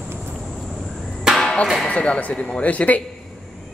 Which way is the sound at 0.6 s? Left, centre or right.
Centre.